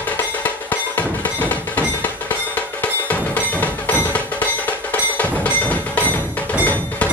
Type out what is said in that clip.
(no speech)